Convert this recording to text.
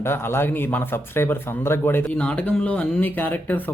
అలాగే మన సబ్స్క్రైబర్స్ అందరికి కూడా ఈ నాటకంలో అన్ని క్యారెక్టర్స్.